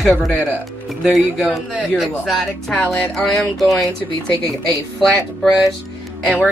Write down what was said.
Cover that up. There you go. From the Exotic palette, I am going to be taking a flat brush and we're